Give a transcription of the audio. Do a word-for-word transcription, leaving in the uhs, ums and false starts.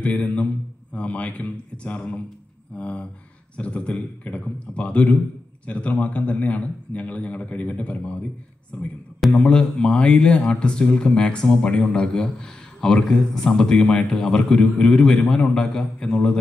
പേരെന്നും ആ, മായ്ക്കും എച്ച് ആറിനും ചരിത്രത്തിൽ കിടക്കും. അപ്പോൾ അതൊരു ചരിത്രമാക്കാൻ തന്നെയാണ് ഞങ്ങൾ ഞങ്ങളുടെ കഴിവിന്റെ പരമാവധി ശ്രമിക്കുന്നത്. നമ്മൾ മായിലെ ആർട്ടിസ്റ്റുകൾക്ക് മാക്സിമം പണിയുണ്ടാക്കുക, അവർക്ക് സാമ്പത്തികമായിട്ട് അവർക്കൊരു ഒരു ഒരു വരുമാനം ഉണ്ടാക്കുക എന്നുള്ളത്.